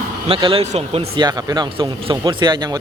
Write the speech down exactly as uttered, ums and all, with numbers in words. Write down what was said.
มันก็เลยส่งผลเสียครับพี่น้องส่งส่งผลเสียอย่างว่า